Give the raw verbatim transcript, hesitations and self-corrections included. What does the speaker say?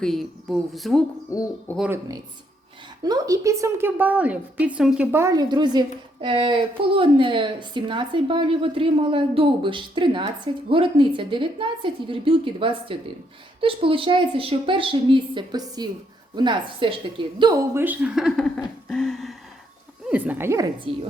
Був звук у Городниці. Ну і підсумки балів. Підсумки балів, друзі, е, Полонне сімнадцять балів отримала, Довбиш тринадцять, Городниця дев'ятнадцять і Вербілки двадцять один. Тож, виходить, що перше місце посів у нас все ж таки Довбиш. Не знаю, я радію.